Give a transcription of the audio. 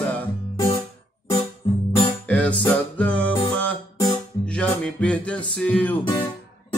Essa dama já me pertenceu.